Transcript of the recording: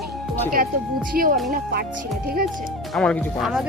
তোমাকে এত বুঝিয়েও আমি না পারছি না, ঠিক আছে? আমার কিছু করার নেই। আমাকে।